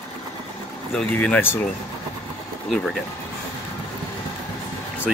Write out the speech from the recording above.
They'll give you a nice little lubricant. So